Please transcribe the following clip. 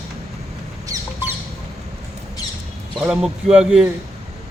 ಬಹಳ ಮುಖ್ಯವಾಗಿ.